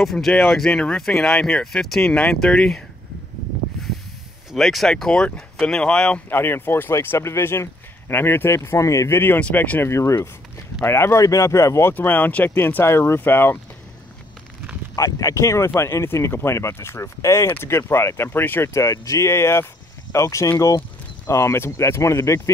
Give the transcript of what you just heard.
From J. Alexander Roofing, and I am here at 15930 Lakeside Court, Findlay, Ohio, out here in Forest Lake Subdivision, and I'm here today performing a video inspection of your roof. All right, I've already been up here. I've walked around, checked the entire roof out. I can't really find anything to complain about this roof. A, it's a good product. I'm pretty sure it's a GAF elk shingle. That's one of the big